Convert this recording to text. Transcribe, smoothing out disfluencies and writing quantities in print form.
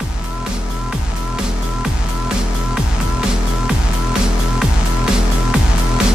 (no speech)